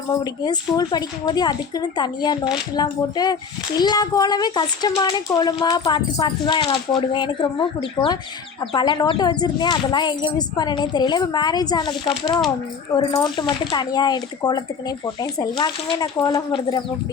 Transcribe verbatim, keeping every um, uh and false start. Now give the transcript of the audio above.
ரொம்ப பிடிக்கும். ஸ்கூல் படிக்கும் போதே அதுக்குன்னு தனியாக நோட்டெலாம் போட்டு எல்லா கோலமே கஷ்டமான கோலமாக பார்த்து பார்த்து தான் நான் போடுவேன். எனக்கு ரொம்ப பிடிக்கும். பல நோட்டு வச்சுருந்தேன், அதெல்லாம் எங்கே மிஸ் பண்ணேனே தெரியல. இப்போ மேரேஜ் ஆனதுக்கப்புறம் ஒரு நோட்டு மட்டும் தனியாக எடுத்து கோலத்துக்குன்னே போட்டேன். செல்வாக்குமே நான் கோலம் போடுறது ரொம்ப பிடிக்கும்.